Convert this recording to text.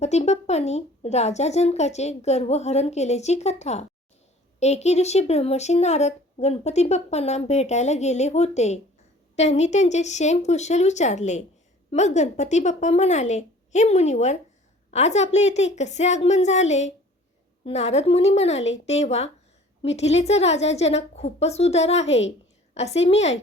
गणपती बाप्पांनी राजा जनकाचे गर्वहरण केल्याची कथा. एके दिवशी ब्रह्मर्षी नारद गणपती बाप्पांना भेटायला गेले होते. त्यांनी त्यांचे क्षेम कुशल विचारले. मग गणपती बाप्पा म्हणाले, हे मुनिवर, आज आपले येथे कसे आगमन झाले? नारद मुनी म्हणाले, देवा, मिथिलेचा राजा जनक खूपच उदार आहे असे मी.